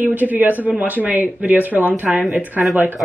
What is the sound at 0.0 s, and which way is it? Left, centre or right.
A woman's voice, right.